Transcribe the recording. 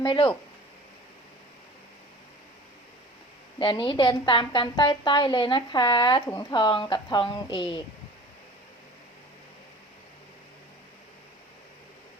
ไหมลูก เดี๋ยวนี้เดินตามกันต้อยๆเลยนะคะ ถุงทองกับทองเอก